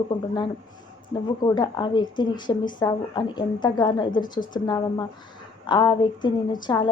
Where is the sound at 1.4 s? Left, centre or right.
Centre.